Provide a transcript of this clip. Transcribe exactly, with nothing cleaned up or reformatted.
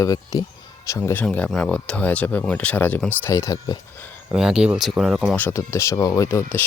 ব্যক্তি সঙ্গে সঙ্গে আপনার বদ্ধ হয়ে যাবে এবং এটা সারা জীবন স্থায়ী থাকবে। আমি আগেই বলছি, কোনো রকম অসৎ উদ্দেশ্য বা অবৈধ উদ্দেশ্য।